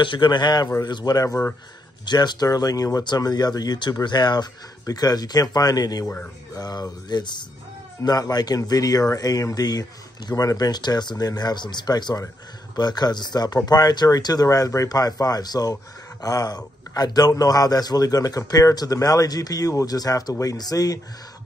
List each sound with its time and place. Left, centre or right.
0.0 s a man's voice: left
2.0 s speech: left
2.4 s speech: left
4.8 s speech: left
8.0 s speech: left
10.3 s speech: left